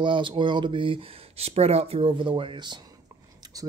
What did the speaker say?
Allows oil to be spread out through over the ways. So